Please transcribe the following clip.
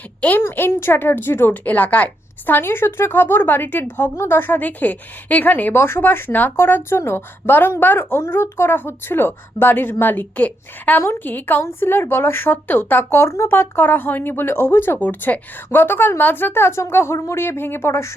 MN Chatterjee road এলাকায়। স্থানীয় সূত্রে খবর, বাড়িটির ভগ্নদশা দেখে এখানে বসবাস না করার জন্য বারংবার অনুরোধ করা হচ্ছিল বাড়ির মালিককে। এমনকি কাউন্সিলর বলা সত্ত্বেও তা কর্ণপাত করা হয়নি বলে অভিযোগ উঠছে। গতকাল মাঝরাতে আচমকা হুড়মুড়িয়ে ভেঙে পড়ার।